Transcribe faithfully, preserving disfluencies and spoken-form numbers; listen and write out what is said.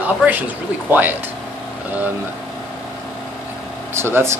Operation's really quiet. Um, so that's